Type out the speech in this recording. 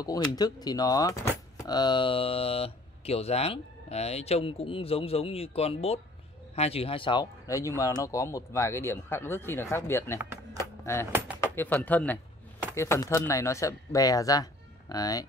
Cũng hình thức thì nó kiểu dáng đấy, trông cũng giống giống như con Bose 2-26 đấy, nhưng mà nó có một vài cái điểm khác rất chi là khác biệt này. Đây, cái phần thân này, cái phần thân này nó sẽ bè ra. Đấy.